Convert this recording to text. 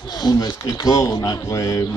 Uno è scrittore, un altro è un